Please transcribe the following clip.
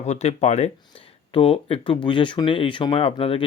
হতে পারে। তো একটু বুঝে শুনে এই সময় আপনাদেরকে।